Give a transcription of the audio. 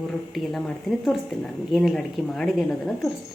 ರೊಟ್ಟಿ ಎಲ್ಲ ಮಾಡ್ತೀನಿ, ತೋರಿಸ್ತೀನಿ ನಾನು ಏನೆಲ್ಲ ಅಡುಗೆ ಮಾಡಿದೆ ಅನ್ನೋದನ್ನು ತೋರಿಸ್ತೀನಿ.